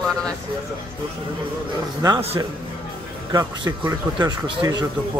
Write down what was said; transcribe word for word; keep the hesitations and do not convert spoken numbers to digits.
Zna se kako se i koliko teško stiže do